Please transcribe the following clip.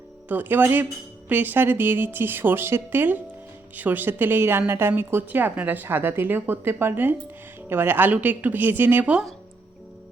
তো এবারে প্রেসারে দিয়ে দিচ্ছি সর্ষের তেল। সর্ষের তেলে এই রান্নাটা আমি করছি, আপনারা সাদা তেলেও করতে পারেন। এবারে আলুটা একটু ভেজে নেব।